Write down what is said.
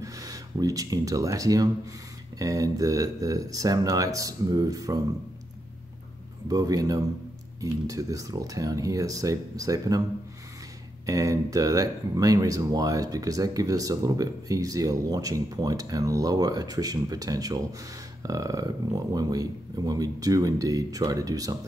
Reach into Latium, and the Samnites moved from Bovianum into this little town here, Saepinum. And that main reason why is because that gives us a little bit easier launching point and lower attrition potential when we do indeed try to do something.